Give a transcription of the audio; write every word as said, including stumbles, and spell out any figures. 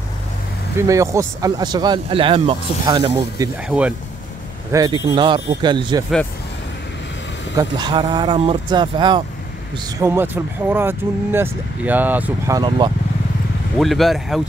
فيما يخص الأشغال العامة، سبحان مبدل الأحوال، غاديك النهار وكان الجفاف وكانت الحرارة مرتفعة والزحومات في البحورات والناس، يا سبحان الله. والبارح.